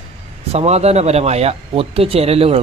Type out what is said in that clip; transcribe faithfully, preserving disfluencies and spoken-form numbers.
സമാധാനപരമായ ഒത്തുചേരലുകൾ.